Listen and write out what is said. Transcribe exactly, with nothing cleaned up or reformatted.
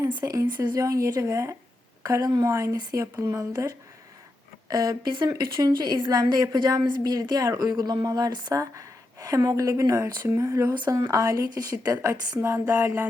İse insizyon yeri ve karın muayenesi yapılmalıdır. Bizim üçüncü izlemde yapacağımız bir diğer uygulamalar ise hemoglobin ölçümü, lohusanın aile içi şiddet açısından değerlendirilmesi.